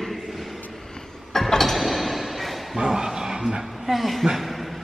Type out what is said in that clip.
Madonna.